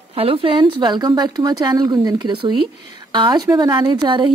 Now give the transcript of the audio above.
Hello friends, welcome back to my channel Gunjan की रसोई। आज मैं बनाने जा रही